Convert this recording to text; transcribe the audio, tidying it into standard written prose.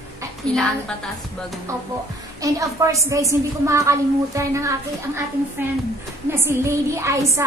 Ilaan pataas ba? Ganun. Opo. And of course, guys, hindi ko makakalimutan ang ating friend na si Lady Aiza.